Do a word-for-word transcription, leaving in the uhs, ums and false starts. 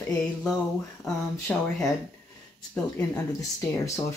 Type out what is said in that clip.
A low um, shower head. It's built in under the stair, so if